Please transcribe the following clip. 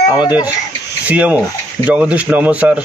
আমাদের সিএমও জগদীশ নম স্যার।